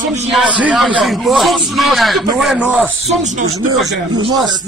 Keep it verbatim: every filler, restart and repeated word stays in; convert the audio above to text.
Somos nós, Sim, os impostos. Somos nós que Não é nosso. Somos nós que pagamos. Do nosso.